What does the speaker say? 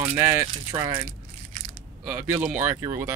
On that and try and be a little more accurate with